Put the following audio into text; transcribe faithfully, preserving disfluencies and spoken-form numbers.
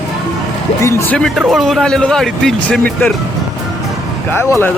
तीनशे मीटर वळवून आलेलो गाडी, तीनशे मीटर. काय बोलायचं.